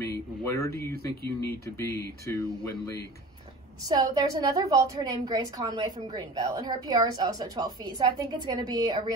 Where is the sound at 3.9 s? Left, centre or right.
Centre.